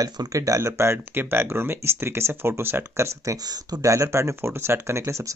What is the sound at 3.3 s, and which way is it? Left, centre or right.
Speech, right.